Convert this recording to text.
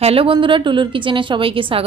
Hello বন্ধুরা, টুলুর কিচেনে সবাইকে স্বাগত।